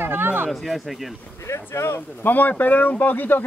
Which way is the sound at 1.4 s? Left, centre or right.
Left.